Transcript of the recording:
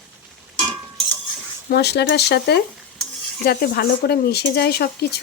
মশলাটার সাথে যাতে ভালো করে মিশে যায় সব কিছু।